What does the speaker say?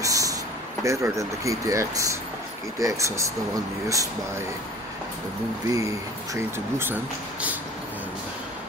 It's better than the KTX. KTX was the one used by the movie Train to Busan, and